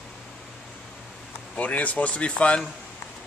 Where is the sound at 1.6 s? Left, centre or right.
Left.